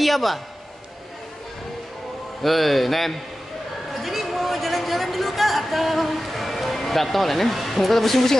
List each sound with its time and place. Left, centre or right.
0.0 s a man's voice: centre
2.4 s speech: centre